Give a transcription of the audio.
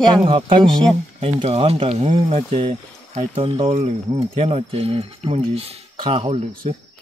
Họ cân anh trở hơn trở nó chế hay tôn đô lử thế nó chế muốn gì khá hậu lử xứ.